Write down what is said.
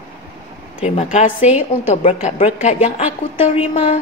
Terima kasih untuk berkat-berkat yang aku terima.